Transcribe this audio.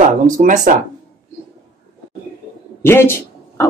Lá, vamos começar. Gente,